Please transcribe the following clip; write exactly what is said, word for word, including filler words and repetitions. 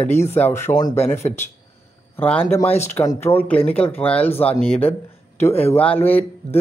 Studies have shown benefit. Randomized controlled clinical trials are needed to evaluate this.